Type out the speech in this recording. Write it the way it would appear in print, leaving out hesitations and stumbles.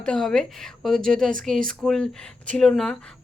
হবে। ওদের যেহেতু আজকে স্কুল ছিল না।